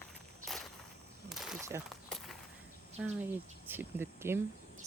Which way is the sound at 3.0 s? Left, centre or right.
Centre.